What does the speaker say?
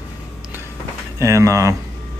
And